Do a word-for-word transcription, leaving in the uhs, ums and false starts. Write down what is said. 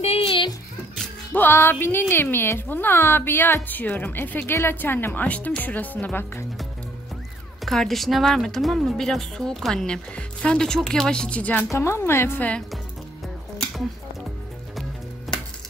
Değil. Bu abinin Emir. Bunu abiye açıyorum. Efe gel aç annem. Açtım şurasını bak. Kardeşine verme, tamam mı? Biraz soğuk annem. Sen de çok yavaş içeceksin, tamam mı Efe?